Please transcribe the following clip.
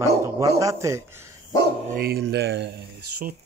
Guardate il sotto.